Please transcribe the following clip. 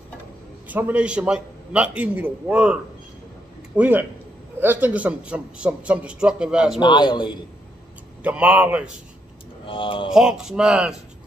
Termination might not even be the word. Let's think of some destructive ass word. Annihilated. Demolished. Hulk smashed.